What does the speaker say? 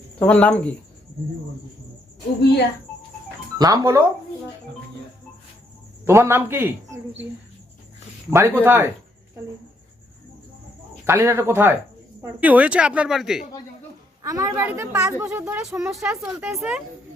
তোমার নাম কি? নাম বলো, তোমার নাম কি? বাড়ি কোথায়? কালীঘাটে কোথায়? কি হয়েছে আপনার বাড়িতে? আমার বাড়িতে 5 বছর ধরে সমস্যা চলতেছে।